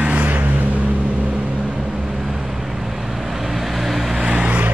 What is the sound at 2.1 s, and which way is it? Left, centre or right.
Vehicle, centre.